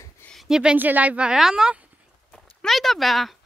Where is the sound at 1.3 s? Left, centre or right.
Centre.